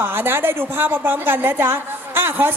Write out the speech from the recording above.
นะ ได้ดูภาพพร้อมๆกันนะจ๊ะอ่ะขอ